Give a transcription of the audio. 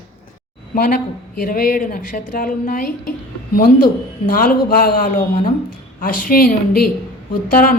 మనకు 27 నక్షత్రాలు ఉన్నాయి. ముందు 4 భాగాల్లో మనం అశ్విని నుండి ఉత్తర.